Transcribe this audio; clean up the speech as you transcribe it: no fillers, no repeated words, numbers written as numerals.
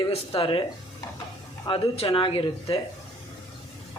ಸೇವಿಸ್ತಾರೆ, ಅದು ಚೆನ್ನಾಗಿರುತ್ತೆ.